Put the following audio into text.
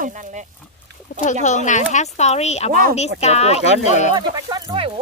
Thường thường là have story about this guy in the